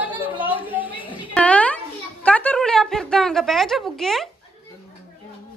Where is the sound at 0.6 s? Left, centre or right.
Centre.